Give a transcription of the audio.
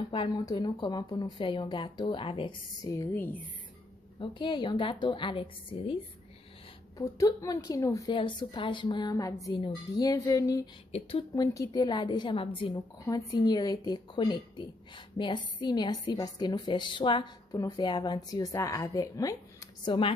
Mwen pral montre nou kòman pou nou fè yon gato avèk seriz. Ok, yon gato avèk seriz. Pou tout moun ki nouvèl sou paj mwen an, m ap di nou byenveni. E tout moun ki te la deja, m ap di nou kontinye rete konekte. Mèsi, mèsi paske nou fè chwa pou nou fè avanti sa avèk mwen. So,